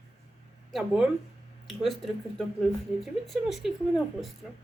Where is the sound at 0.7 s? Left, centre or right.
Centre.